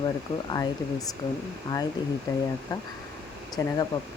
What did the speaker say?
వరకు ఆయిల్ వేసుకొని, oil heat అయ్యాక శనగపప్పు.